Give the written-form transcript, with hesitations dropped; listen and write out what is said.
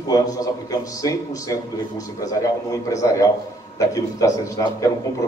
Anos nós aplicamos 100% do recurso empresarial no empresarial daquilo que está sendo destinado, porque era um compromisso.